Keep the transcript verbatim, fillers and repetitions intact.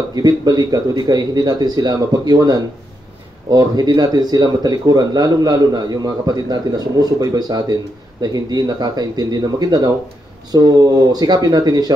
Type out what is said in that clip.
Gibit balikat o di kaya hindi natin sila mapag-iwanan or hindi natin sila matalikuran, lalong-lalo na yung mga kapatid natin na sumusubaybay sa atin na hindi nakakaintindi ng Maguindanao. So, sikapin natin, insya.